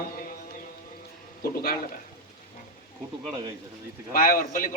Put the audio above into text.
Photo काढला का? Photo काढा का इथं? पायावर पलीकडे.